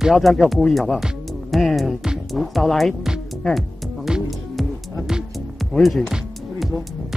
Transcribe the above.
不要这样给我故意好不好？哎，你少来，哎，王玉琴，我跟你说。